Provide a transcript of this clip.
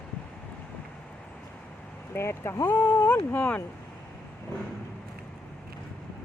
แดดก็ฮ้อนฮ้อน